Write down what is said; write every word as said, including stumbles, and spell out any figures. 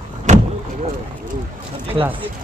Class.